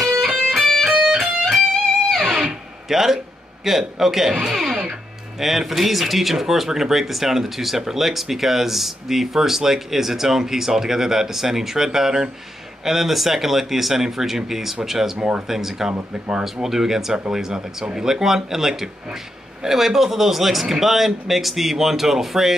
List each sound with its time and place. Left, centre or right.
0.0 s music: centre
0.9 s music: centre
1.4 s music: centre
2.9 s a man's voice: centre
15.1 s speech: right
15.4 s speech: centre